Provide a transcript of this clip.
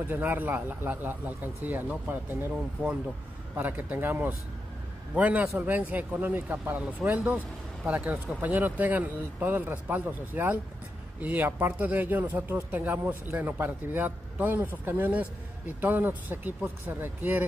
Llenar la alcancía, ¿no? Para tener un fondo, para que tengamos buena solvencia económica para los sueldos, para que los compañeros tengan todo el respaldo social y aparte de ello nosotros tengamos en operatividad todos nuestros camiones y todos nuestros equipos que se requiere.